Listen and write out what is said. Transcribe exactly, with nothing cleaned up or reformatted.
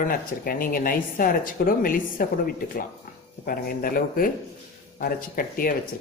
அரைச்சிருக்கேன். நீங்கள் நைஸாக அரைச்சி கூட மெலிசாக கூட விட்டுக்கலாம். பாருங்கள், இந்த அளவுக்கு அரைச்சி கட்டியாக வச்சுருக்கேன்.